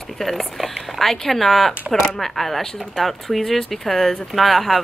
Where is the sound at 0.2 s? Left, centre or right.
Centre.